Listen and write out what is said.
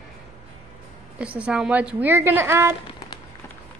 This is how much we're gonna add.